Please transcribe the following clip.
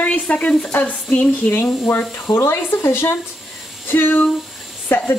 30 seconds of steam heating were totally sufficient to set the